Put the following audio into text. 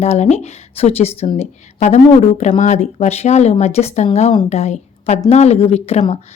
ఉండాలని సూచిస్తుంది. 13 ప్రమాది, వర్షాలు మధ్యస్థంగా ఉంటాయి. 14 విక్రమ.